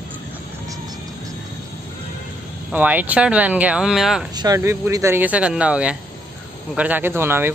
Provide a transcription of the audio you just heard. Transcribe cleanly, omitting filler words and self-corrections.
White shirt पहन के आया हूँ, मेरा शर्ट भी पूरी तरीके से गंदा हो गया है, घर जाके धोना भी।